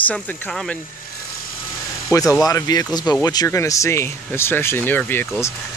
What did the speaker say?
Something common with a lot of vehicles, but what you're going to see, especially newer vehicles,